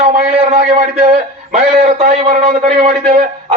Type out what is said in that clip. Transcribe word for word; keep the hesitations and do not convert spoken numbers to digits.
ನಾವು ಮಹಿಳೆಯರನ್ನಾಗೆ ಮಾಡಿದ್ದೇವೆ, ಮಹಿಳೆಯರ ತಾಯಿ ಮರಣವನ್ನು ಕಡಿಮೆ ಮಾಡಿದ್ದೇವೆ.